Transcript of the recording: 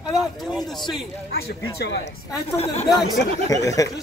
And I flee the scene. I should beat your ass. And for the next